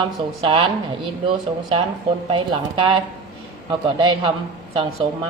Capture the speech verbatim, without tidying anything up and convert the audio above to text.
สงสารอินดูสงสารคนไปหลังกาย เขาก็ได้ทำสั่งสมมา